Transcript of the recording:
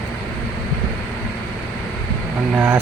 અને આ.